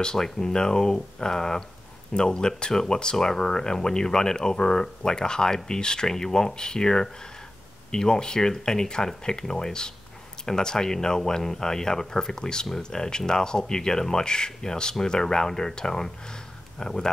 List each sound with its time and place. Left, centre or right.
0.0 s speech: centre